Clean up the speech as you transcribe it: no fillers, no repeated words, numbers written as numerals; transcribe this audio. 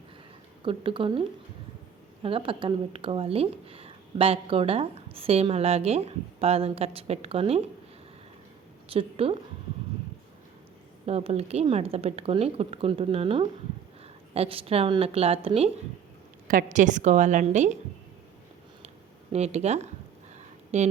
కుట్టుకొని అలాగా పక్కన పెట్టుకోవాలి. బ్యాక్ కూడా సేమ్ అలాగే పాదం ఖర్చు పెట్టుకొని చుట్టూ లోపలికి మడత పెట్టుకొని కుట్టుకుంటున్నాను. ఎక్స్ట్రా ఉన్న క్లాత్ని కట్ చేసుకోవాలండి నీట్గా. నేను.